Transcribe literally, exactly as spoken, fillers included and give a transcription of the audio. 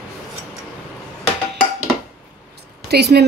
तो इसमें।